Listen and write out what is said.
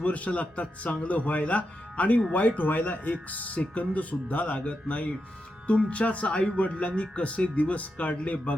वर्ष लागतात चांगलं व्हायला आणि वाईट व्हायला एक सेकंद सुद्धा लागत नाही. तुमच्याच आई वडिलांनी कसे दिवस काढले बघा.